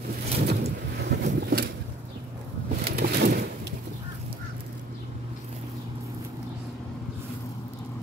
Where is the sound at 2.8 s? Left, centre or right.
Right.